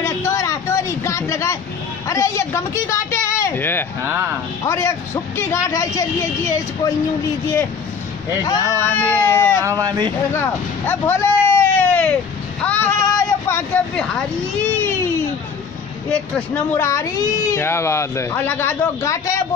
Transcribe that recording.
तोरा तोरी गांठ लगाए। अरे ये गम की गांठें हैं। हाँ। और एक सुख की गांठ है, इसे लीजिए, इसको यूं लीजिए। ए भोले, आहा, ये बांके बिहारी, ये कृष्ण मुरारी, क्या बात है। और लगा दो गांठें।